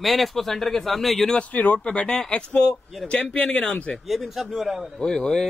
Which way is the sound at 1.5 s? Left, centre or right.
Left.